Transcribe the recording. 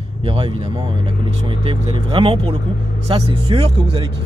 Il y aura évidemment la collection été. Vous allez vraiment, pour le coup, ça c'est sûr que vous allez kiffer.